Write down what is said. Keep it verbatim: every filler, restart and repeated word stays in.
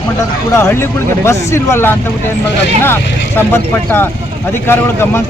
ಮಟ್ಟದ ಕೂಡ ಹಳ್ಳಿಗಳಿಗೆ ಬಸ್ ಇಲ್ವಲ್ಲ ಅಂತ ಬಿಟ್ಟು ಏನು ಮಾಡಿದ್ರು, ಅದನ್ನ ಸಂಬಂಧಪಟ್ಟ ಅಧಿಕಾರಿಗಳು ಗಮನ.